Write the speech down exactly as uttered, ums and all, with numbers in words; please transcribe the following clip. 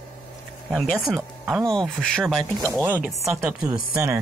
I'm guessing, I don't know for sure, but I think the oil gets sucked up to the center.